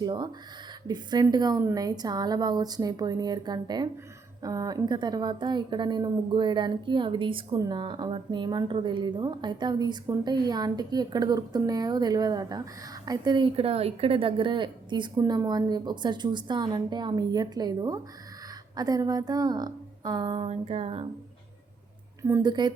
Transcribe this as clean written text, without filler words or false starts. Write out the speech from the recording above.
డిఫరెంట్గా ఉన్నాయి, చాలా బాగా వచ్చినాయి పోయిన ఇయర్ కంటే. ఇంకా తర్వాత ఇక్కడ నేను ముగ్గు వేయడానికి అవి తీసుకున్నా, వాటిని ఏమంటారో తెలీదు. అయితే అవి తీసుకుంటే ఈ ఆంటీకి ఎక్కడ దొరుకుతున్నాయో తెలియదట. అయితే ఇక్కడే దగ్గరే తీసుకున్నాము అని చెప్పి ఒకసారి చూస్తా అని అంటే ఆమె ఇవ్వట్లేదు. ఆ తర్వాత ఇంకా ముందుకైతే.